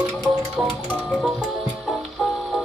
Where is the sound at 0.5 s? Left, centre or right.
Centre.